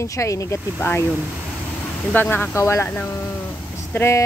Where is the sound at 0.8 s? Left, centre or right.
Left.